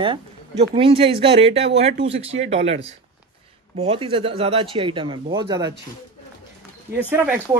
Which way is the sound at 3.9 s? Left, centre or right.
Centre.